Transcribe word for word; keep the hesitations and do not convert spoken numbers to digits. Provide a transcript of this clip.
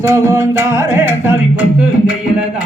சுகந்தாரே சாமி கொத்து கையில.